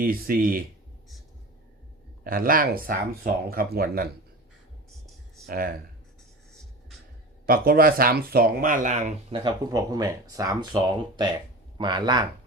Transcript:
44ล่าง32ครับงวดนั้น ปรากฏว่า32มาล่างนะครับ คุณพ่อคุณแม่32แตกมาล่าง